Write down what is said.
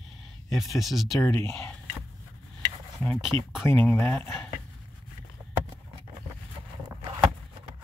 if this is dirty. So I'm gonna keep cleaning that.